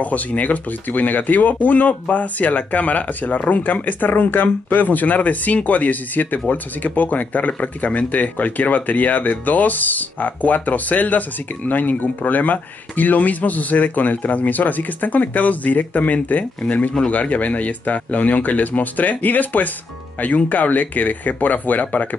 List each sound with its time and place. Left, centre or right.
0.0 s speech: left